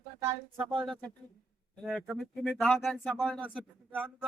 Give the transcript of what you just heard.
गाय सांभाळण्यासाठी कमीत कमी 10 गाय सांभाळण्यासाठी तुम्ही अनुदान.